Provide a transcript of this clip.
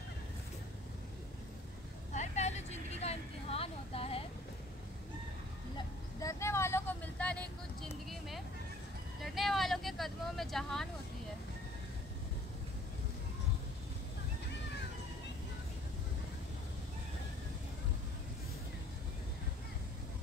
हर पहलू जिंदगी का इम्तिहान होता है। डरने वालों को मिलता नहीं कुछ जिंदगी में, लड़ने वालों के कदमों में जहान होती है।